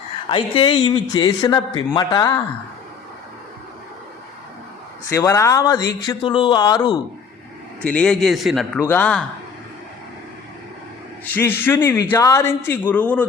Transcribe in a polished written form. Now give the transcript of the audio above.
అయితే ఇవి చేసిన పిమ్మట శివరామ దీక్షితులు వారు తెలియజేసినట్లుగా శిష్యుని విచారించి గురువును.